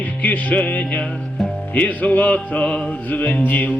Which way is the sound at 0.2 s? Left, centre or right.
Left.